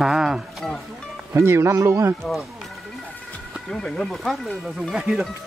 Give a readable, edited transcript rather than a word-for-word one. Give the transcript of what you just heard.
À, phải nhiều năm luôn hả? Chứ không phải ngâm một phát là dùng ngay đâu.